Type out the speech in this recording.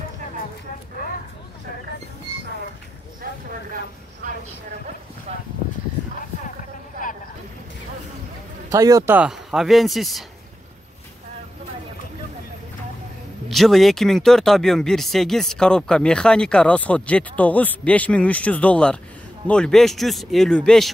Toyota Avensis, жылы 2004, объем 1.8, коробка механика, расход 7.9, 5300 доллар. 0555.